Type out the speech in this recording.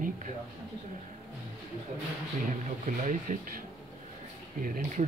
We have localized it. We are introduced.